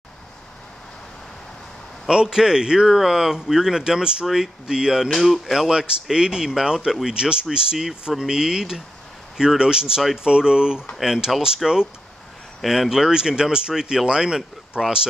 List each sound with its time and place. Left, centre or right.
2.2 s speech: centre
2.9 s speech: centre
5.1 s speech: centre
5.7 s speech: right